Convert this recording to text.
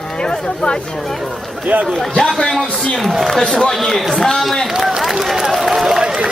Дякуємо всім, хто сьогодні з нами.